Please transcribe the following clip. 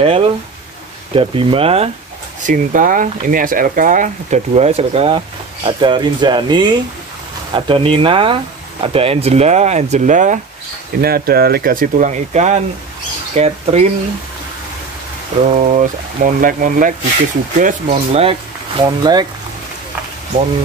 Ada Bima, Sinta, ini SLK, ada dua SLK, ada Rinjani, ada Nina, ada Angela, ini ada Legasi Tulang Ikan, Catherine, terus Monlek, Bugis, Monlek, Monlek,